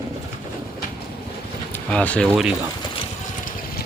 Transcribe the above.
આ છે ઓરી ગામ.